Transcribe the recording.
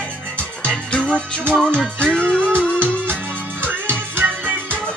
Do what you wanna do.